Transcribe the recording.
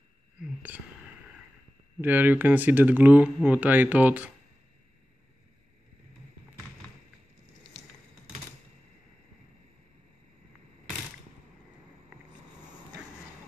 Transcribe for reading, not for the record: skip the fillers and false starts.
And there you can see that glue, what I thought.